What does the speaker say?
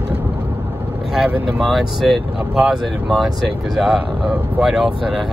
Having the mindset, a positive mindset, because I quite often I